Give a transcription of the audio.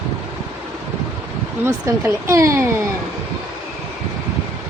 মুস্কান খালি।